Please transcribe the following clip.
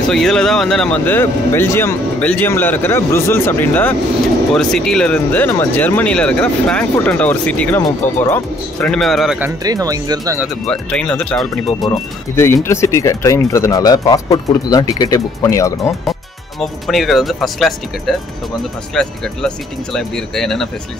So இதில் தான் வந்து நம்ம வந்து பெல்ஜியமில் இருக்கிற ப்ருசல்ஸ் அப்படின்ற ஒரு சிட்டியிலேருந்து நம்ம ஜெர்மனியில் இருக்கிற ஃப்ராங்க்ஃபுட்ன்ற ஒரு சிட்டிக்கு நம்ம போக போகிறோம். ஸோ ரெண்டுமே வேறு வேறு கண்ட்ரி. நம்ம இங்கேருந்து அங்கே வந்து ட்ரெயினில் வந்து ட்ராவல் பண்ணி போக போகிறோம். இது இன்டர்சிட்டி ட்ரெயின்ன்றதுனால பாஸ்போர்ட் கொடுத்து தான் டிக்கெட்டே புக் பண்ணி ஆகணும். நம்ம புக் பண்ணியிருக்கிறது வந்து first class ticket. So வந்து ஃபஸ்ட் கிளாஸ் டிக்கெட்டில் சீட்டிங்ஸ் எல்லாம் எப்படி இருக்குது, என்னென்ன ஃபெசிலிட்டிஸ்.